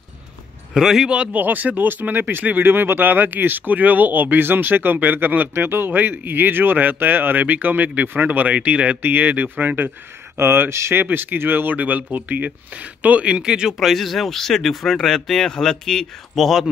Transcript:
रही बात, बहुत से दोस्त मैंने पिछली वीडियो में बताया था कि इसको जो है वो ऑबिज्म से कंपेयर करने लगते हैं, तो भाई ये जो रहता है अरेबिकम एक डिफरेंट वैरायटी रहती है, डिफरेंट शेप इसकी जो है वो डेवलप होती है, तो इनके जो प्राइसेस हैं उससे डिफरेंट रहते हैं। हालांकि बहुत